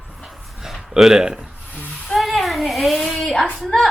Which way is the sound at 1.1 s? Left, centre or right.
Centre.